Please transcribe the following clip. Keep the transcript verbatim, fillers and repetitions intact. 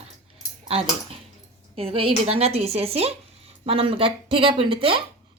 అది ఇదిగో ఈ విధంగా తీసేసి మనం గట్టిగా పిండితే.